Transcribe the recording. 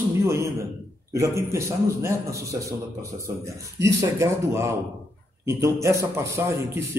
Assumiu ainda. Eu já tenho que pensar nos netos na sucessão da processão. Isso é gradual. Então, essa passagem que